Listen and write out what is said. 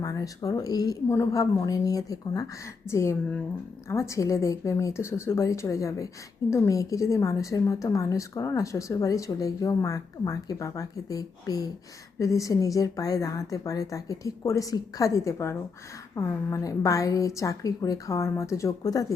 মানুষ করো। এই মনোভাব মনে নিয়ে থেকো না যে আমার ছেলে দেখবে, মেয়ে তো শ্বশুরবাড়ি চলে যাবে। কিন্তু মেয়েকে যদি মানুষের মতো মানুষ করো না, শ্বশুরবাড়ি চলে গিয়েও মাকে বাবাকে দেখবে। যদি সে নিজের পায়ে দাঁড়াতে পারে, তাকে ঠিক করে শিক্ষা দিতে পারো, মানে বাইরে চাকরি করে খাওয়ার মতো যোগ্যতা।